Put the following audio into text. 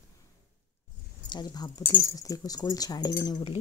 ଆଜି ଭାବୁଥିଲି ସ୍ୱସ୍ତିକୁ ସ୍କୁଲ ଛାଡ଼ିବିନି ବୋଲି।